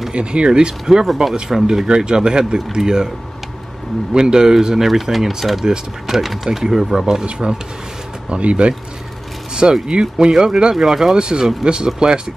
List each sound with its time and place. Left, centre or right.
0.1 s speech: right
1.0 s speech: centre
1.9 s speech: right
4.1 s speech: centre
7.2 s speech: right
10.1 s speech: centre